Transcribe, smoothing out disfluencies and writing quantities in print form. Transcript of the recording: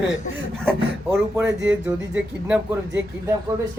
ওর উপরে যে যদি যে কিডন্যাপ করবে, যে কিডন্যাপ করবে।